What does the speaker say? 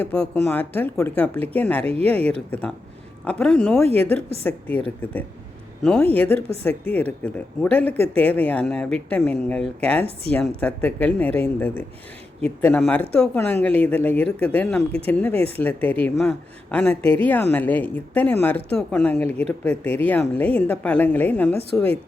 போக்கும் ஆற்றல் கொடுக்காப்புளிக்கு நிறைய இருக்குதான். அப்புறம் நோய் எதிர்ப்பு சக்தி இருக்குது. நோய் எதிர்ப்பு சக்தி இருக்குது. உடலுக்கு தேவையான விட்டமின்கள், கால்சியம் சத்துக்கள் நிறைந்தது. இத்தனை மருத்துவ குணங்கள் இதில் இருக்குதுன்னு நமக்கு சின்ன வயசில் தெரியுமா? ஆனால் தெரியாமலே, இத்தனை மருத்துவ குணங்கள் இருப்பது தெரியாமலே இந்த பழங்களை நம்ம சுவை.